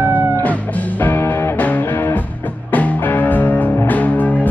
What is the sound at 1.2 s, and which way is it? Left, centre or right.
Music, left.